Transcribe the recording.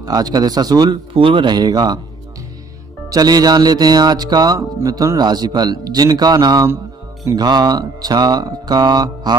आज का दिशाशूल पूर्व रहेगा। चलिए जान लेते हैं आज का मिथुन राशिफल। जिनका नाम घा, छा, का, हा।